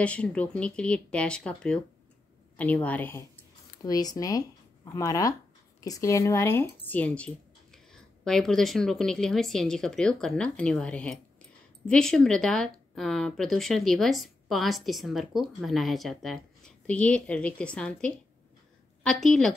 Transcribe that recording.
प्रदूषण रोकने के लिए डैश का प्रयोग अनिवार्य है। तो इसमें हमारा किसके लिए अनिवार्य है? CNG। वायु प्रदूषण रोकने के लिए हमें CNG का प्रयोग करना अनिवार्य है। विश्व मृदा प्रदूषण दिवस 5 दिसंबर को मनाया जाता है। तो ये रिक्त स्थान थे। अति लघु।